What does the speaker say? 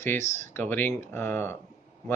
Face covering.